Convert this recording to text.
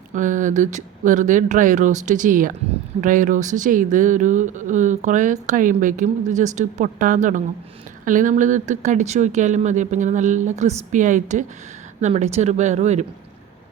ഇത് വെറുതെ dry roast ചെയ്യുക. ഡ്രൈ റോസ്റ്റ് ചെയ്ത് ഒരു കുറേ കഴിയുമ്പോഴേക്കും ഇത് ജസ്റ്റ് പൊട്ടാൻ തുടങ്ങും. അല്ലെങ്കിൽ നമ്മളിതെടുത്ത് കടിച്ചു നോക്കിയാലും മതി. അപ്പോൾ ഇങ്ങനെ നല്ല ക്രിസ്പി ആയിട്ട് നമ്മുടെ ചെറുപയർ വരും.